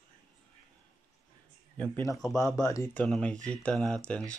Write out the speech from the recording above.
Yung pinakababa dito na makikita natin.